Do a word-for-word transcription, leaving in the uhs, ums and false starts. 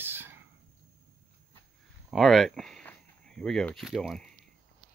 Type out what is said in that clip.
All right, here we go. Keep going.